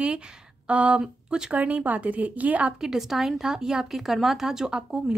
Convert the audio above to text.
कुछ कर नहीं पाते थे। ये आपकी डिस्टाइन था, ये आपके कर्मा था जो आपको मिला।